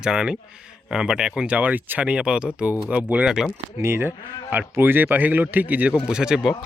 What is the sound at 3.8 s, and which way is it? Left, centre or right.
Speech, right.